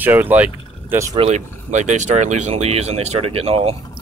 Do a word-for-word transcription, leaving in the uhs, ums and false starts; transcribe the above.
Showed like this really, like they started losing leaves and they started getting all.